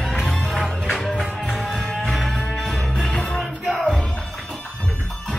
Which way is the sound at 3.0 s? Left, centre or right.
Left.